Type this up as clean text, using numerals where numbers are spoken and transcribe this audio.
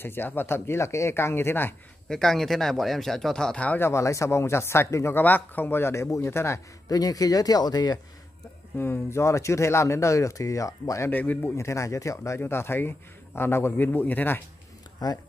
Sạch sẽ và thậm chí là cái e căng như thế này, cái căng như thế này bọn em sẽ cho thợ tháo ra và lấy xà bông giặt sạch đi cho các bác, không bao giờ để bụi như thế này. Tuy nhiên khi giới thiệu thì do là chưa thể làm đến đây được thì bọn em để nguyên bụi như thế này giới thiệu. Đây chúng ta thấy là còn nguyên bụi như thế này. Đấy.